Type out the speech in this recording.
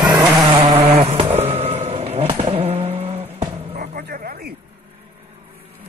Oh, coche rally.